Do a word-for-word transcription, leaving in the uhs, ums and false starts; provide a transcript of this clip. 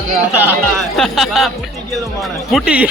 ફૂટી ગયેલો માણસ. ફૂટી.